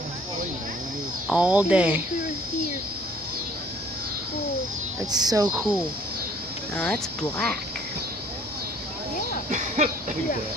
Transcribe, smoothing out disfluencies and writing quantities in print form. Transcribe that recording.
All day. That's so cool. Now that's black. Yeah.